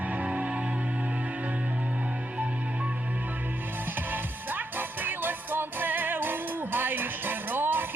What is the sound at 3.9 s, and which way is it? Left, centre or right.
Music, right.